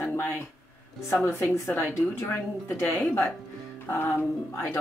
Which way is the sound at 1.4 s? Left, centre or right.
Left.